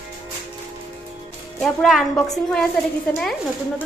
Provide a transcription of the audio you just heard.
এয়া পূৰা আনবক্সিং হৈ আছে, দেখিছেনে? নতুন নতুন।